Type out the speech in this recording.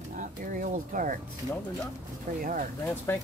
Not very old cards. No, they're not. It's pretty hard. Brand spanking.